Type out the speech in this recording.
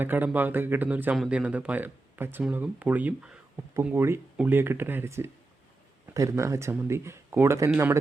പാലക്കാടൻ ഭാഗത്തൊക്കെ കിട്ടുന്ന ഒരു ചമ്മന്തിയാണത്. പച്ചമുളകും പുളിയും ഉപ്പും കൂടി ഉള്ളിയൊക്കെ ഇട്ടിട്ട് അരച്ച് തരുന്ന ആ ചമ്മന്തി. കൂടെ തന്നെ നമ്മുടെ